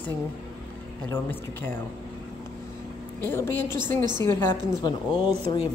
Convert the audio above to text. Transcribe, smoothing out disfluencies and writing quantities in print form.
Hello, Mr. Cow. It'll be interesting to see what happens when all three of